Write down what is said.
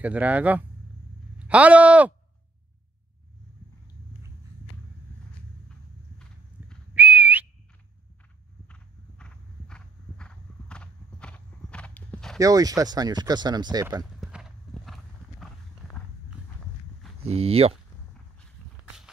Drága. Halló! Jó is lesz, anyus, köszönöm szépen. Jó.